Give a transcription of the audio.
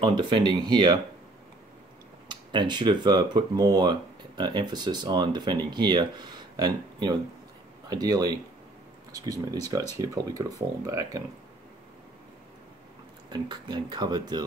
On defending here, and should have put more emphasis on defending here, and you know, ideally, excuse me, these guys here probably could have fallen back and covered the